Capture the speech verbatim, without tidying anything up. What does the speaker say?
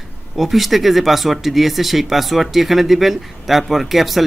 Office থেকে যে পাসওয়ার্ডটি দিয়েছে সেই পাসওয়ার্ডটি এখানে দিবেন। তারপর ক্যাপসা।